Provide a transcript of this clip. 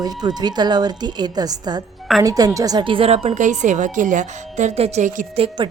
पृथ्वी तलावरती येत असतात आणि त्यांच्यासाठी जर आपण काही सेवा केल्या तर त्याचे कित्येक पट.